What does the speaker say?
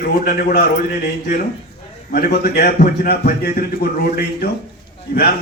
రోడ్లన్నీ కూడా ఆ రోజు నేను వేయించాను. మళ్ళీ కొంత గ్యాప్ వచ్చిన పంచాయతీ నుంచి కొన్ని రోడ్లు వేయించాం. ఈవేళ.